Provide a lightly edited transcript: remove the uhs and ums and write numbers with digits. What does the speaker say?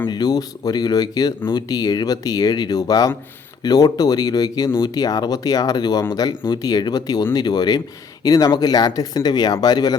Loose ഒരു കിലോയ്ക്ക് 177 രൂപ. ലോട്ട് ഒരു കിലോയ്ക്ക് 166 രൂപ മുതൽ 171 രൂപ വരെയും. ഇനി നമുക്ക് ലാറ്റക്സിൻ്റെ വ്യാപാരി വില.